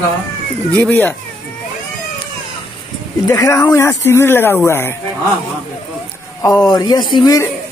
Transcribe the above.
जी भैया, देख रहा हूँ यहाँ शिविर लगा हुआ है। और यह शिविर।